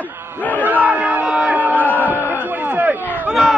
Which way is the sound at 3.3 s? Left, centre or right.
Centre.